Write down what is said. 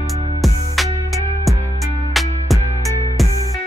(no speech)